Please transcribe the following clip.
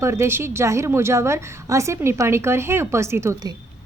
परदेशी, जाहीर मुजावर, आसिफ निपाणीकर हे उपस्थित होते.